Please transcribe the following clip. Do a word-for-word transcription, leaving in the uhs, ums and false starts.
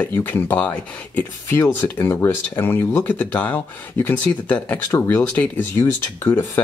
That you can buy. It feels it in the wrist, and when you look at the dial, you can see that that extra real estate is used to good effect.